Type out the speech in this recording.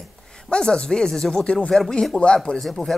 Mas às vezes eu vou ter um verbo irregular, por exemplo, o verbo